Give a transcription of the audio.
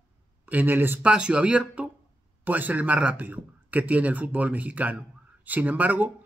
En el espacio abierto puede ser el más rápido que tiene el fútbol mexicano. Sin embargo,